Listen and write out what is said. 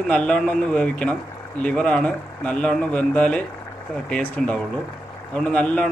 നല്ലവണ്ണം ഒന്ന് വേവിക്കണം. ലിവറാണ്, നല്ലവണ്ണം വെന്താലേ ടേസ്റ്റ് ഉണ്ടാവുള്ളൂ. അതുകൊണ്ട് നല്ലവണ്ണം.